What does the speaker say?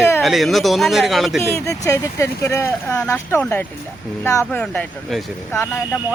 അല്ല എന്ന് തോന്നുന്നവര് കാണത്തില്ലേ? ഇത് ചെയ്തിട്ട് എനിക്കൊരു നഷ്ടം ഉണ്ടായിട്ടില്ല, ലാഭമേ ഉണ്ടായിട്ടുള്ളൂ. അത് ശരി. കാരണം എന്റെ.